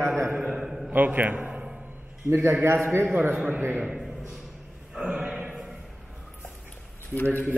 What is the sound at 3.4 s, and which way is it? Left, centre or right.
Speech, right.